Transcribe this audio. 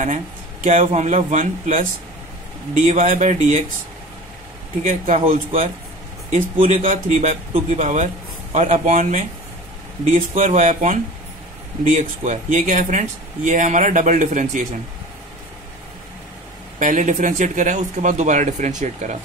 है। क्या है वो formula? 1 plus dy by dx, ठीक है, का होल स्क्वायर, इस पूरे का 3/2 की पावर और अपॉन में d square y upon dx square। ये क्या है फ्रेंड्स? ये है हमारा डबल डिफरेंशिएशन। पहले डिफरेंशिएट करा है, उसके बाद दोबारा डिफरेंशिएट करा।